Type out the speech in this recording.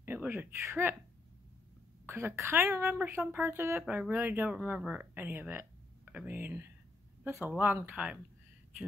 It was a trip. Because I kind of remember some parts of it, but I really don't remember any of it. I mean, that's a long time.